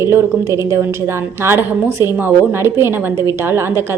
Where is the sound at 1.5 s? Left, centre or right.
Right.